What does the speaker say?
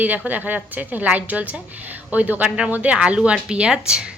এই দেখো দেখা যাচ্ছে যে লাইট জ্বলছে, ওই দোকানটার মধ্যে আলু আর পেঁয়াজ।